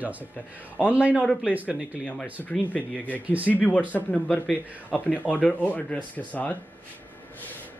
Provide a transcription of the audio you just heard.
जा सकता है। Online order place करने के लिए हमारे स्क्रीन पे दिए गए किसी भी व्हाट्सएप नंबर पे अपने ऑर्डर और एड्रेस के साथ।